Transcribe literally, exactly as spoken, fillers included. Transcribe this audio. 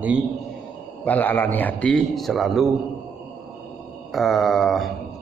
Wal alaniyati selalu uh,.